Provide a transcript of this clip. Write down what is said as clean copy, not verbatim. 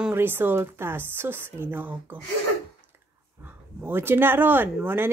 Resulta. Sus, Ginoo ko. Mo na ron. Mo na.